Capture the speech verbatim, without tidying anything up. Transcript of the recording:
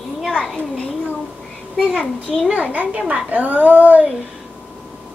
Các bạn đã nhìn thấy không? Nó thành chín rồi đó các bạn ơi.